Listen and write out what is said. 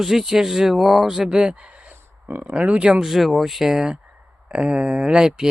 Życie żyło, żeby ludziom żyło się lepiej.